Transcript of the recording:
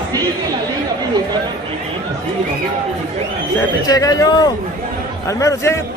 Sigue la Liga Mexicana. Mañana sigue la Liga Mexicana. ¡Se pinche gallo! Al mero 100.